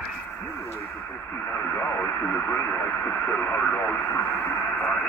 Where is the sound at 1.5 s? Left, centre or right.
Left.